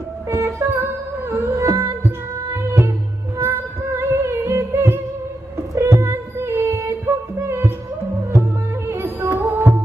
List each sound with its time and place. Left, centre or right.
0.3 s music: right